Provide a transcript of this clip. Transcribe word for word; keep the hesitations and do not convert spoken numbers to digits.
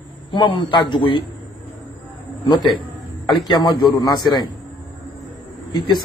Kuma mun t'a jogo ye, n'o tɛ alikiyama jɔ don n'a sera yen i tɛ.